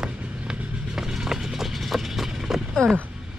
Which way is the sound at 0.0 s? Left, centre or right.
Centre.